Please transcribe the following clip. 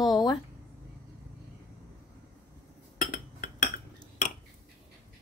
Quá.